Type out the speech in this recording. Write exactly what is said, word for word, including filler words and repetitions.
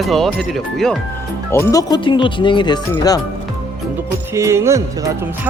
해서 해드렸고요. 언더코팅도 진행이 됐습니다. 언더코팅은 제가 좀 사...